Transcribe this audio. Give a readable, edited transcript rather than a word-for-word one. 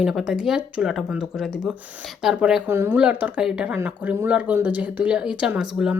পাতা দিয়ে চুলাটা বন্ধ করে দিব। তারপরে এখন মূলার তরকারিটা রান্না করি। মূলার গন্ধ যেহেতু ইচা মাছগুলো।